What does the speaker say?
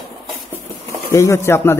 এই হচ্ছে আপনাদের।